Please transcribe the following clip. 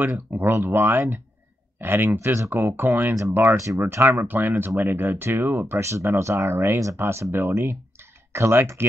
Worldwide. Adding physical coins and bars to your retirement plan is a way to go too. A precious metals IRA is a possibility. Collect,